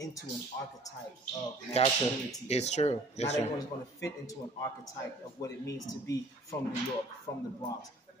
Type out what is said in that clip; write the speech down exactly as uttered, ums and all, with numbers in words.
Into an archetype of Gotcha. masculinity. It's true. It's true. Not everyone's going to fit into an archetype of what it means to be from New York, from the Bronx.